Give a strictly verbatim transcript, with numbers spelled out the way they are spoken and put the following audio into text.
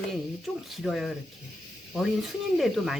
좀 길어요. 이렇게 어린 순인데도 많이.